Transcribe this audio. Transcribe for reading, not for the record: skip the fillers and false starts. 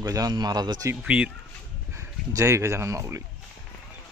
गजानन महाराजाची विहीर. जय गजानन माऊली.